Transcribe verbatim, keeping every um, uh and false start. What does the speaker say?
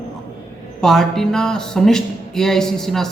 પાર્ટીના સનિષ્ઠ એઆઈસીસીના.